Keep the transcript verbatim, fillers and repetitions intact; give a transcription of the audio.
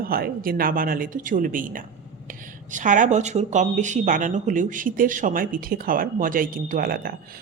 হয় যে না বানালে তো চলবেই না। সারা বছর কম বেশি বানানো হলেও শীতের সময় পিঠে খাওয়ার মজাই কিন্তু আলাদা।